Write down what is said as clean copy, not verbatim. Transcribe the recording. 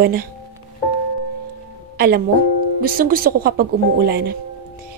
Alam mo, gustong-gusto ko kapag umuulan.